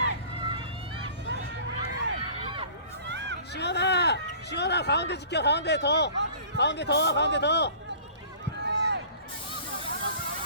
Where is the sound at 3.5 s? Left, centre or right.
Left.